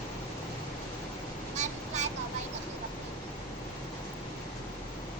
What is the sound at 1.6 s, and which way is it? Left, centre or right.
Vehicle, right.